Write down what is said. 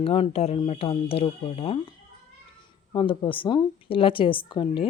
ఉంటారనమాట అందరూ కూడా. అందుకోసం ఇలా చేసుకోండి.